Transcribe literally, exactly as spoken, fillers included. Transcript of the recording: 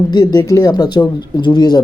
দিয়ে দেখলে আপনার চোখ জুড়িয়ে যাবে।